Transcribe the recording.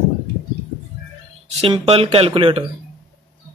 Simple calculator.